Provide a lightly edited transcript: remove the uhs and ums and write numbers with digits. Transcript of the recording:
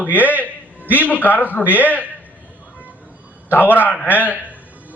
திமுக அரசுடைய தவறான.